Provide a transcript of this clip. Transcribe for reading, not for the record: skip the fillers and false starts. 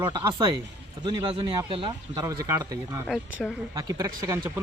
Plot असा आहे तर दोन्ही बाजूने आपल्याला दरवाजे काढता येणार. बाकी प्रेक्षकांच्या पुन्हा.